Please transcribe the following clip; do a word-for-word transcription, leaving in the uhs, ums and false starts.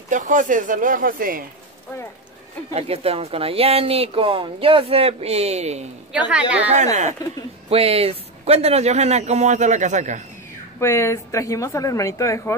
José, saluda José. Hola. Aquí estamos con Ayani, con Joseph y Johanna. Johanna. Pues cuéntanos, Johanna, ¿cómo va a estar la casaca? Pues trajimos al hermanito de José.